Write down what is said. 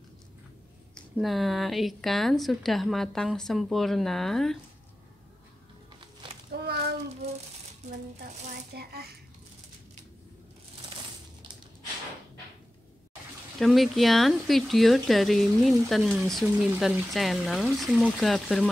Nah, ikan sudah matang sempurna. Aku mau bentuk wajah ah. Demikian video dari Minten Suminten Channel. Semoga bermanfaat.